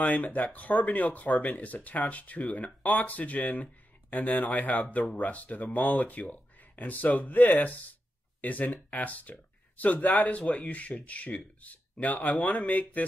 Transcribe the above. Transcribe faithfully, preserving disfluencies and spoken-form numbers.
That carbonyl carbon is attached to an oxygen, and then I have the rest of the molecule. And so this is an ester. So that is what you should choose. Now I want to make this